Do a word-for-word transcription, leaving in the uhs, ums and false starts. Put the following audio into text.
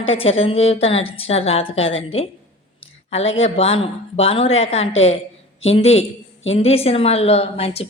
అంటే చిరంజీవితో నటించిన రాధ కాదండి. అలాగే భాను భానురేఖ అంటే హిందీ హిందీ సినిమాల్లో మంచి.